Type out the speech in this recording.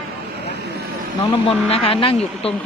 น้องน้ำมนต์นะคะ นั่งอยู่ตรง